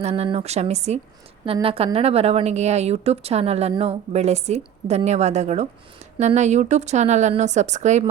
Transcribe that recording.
ನನ್ನನ್ನು ಕ್ಷಮಿಸಿ. ನನ್ನ ಕನ್ನಡ ಬರವಣಿಗೆಯ ಯೂಟ್ಯೂಬ್ ಚಾನಲನ್ನು ಬೆಳೆಸಿ. ಧನ್ಯವಾದಗಳು. ನನ್ನ ಯೂಟ್ಯೂಬ್ ಚಾನಲನ್ನು ಸಬ್ಸ್ಕ್ರೈಬ್.